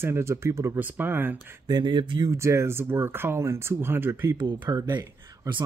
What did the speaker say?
Percentage of people to respond than if you just were calling 200 people per day or something.